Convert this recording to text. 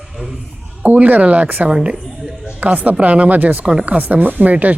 కూల్గా రిలాక్స్ అవ్వండి, కాస్త ప్రాణాయామ చేసుకోండి, కాస్త మెడిటేషన్.